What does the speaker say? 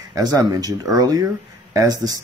As I mentioned earlier, as the